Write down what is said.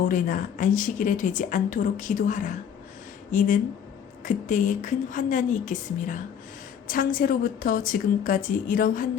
겨울에나 안식일에 되지 않도록 기도하라. 이는 그때에 큰 환난이 있겠음이라. 창세로부터 지금까지 이런 환난이